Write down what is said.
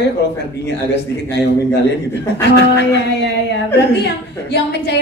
Ya kalau Ferdinya agak sedikit ngayomin kalian gitu. Oh iya. Berarti yang mencari.